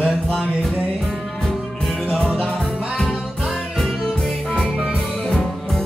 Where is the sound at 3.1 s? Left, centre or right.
Centre.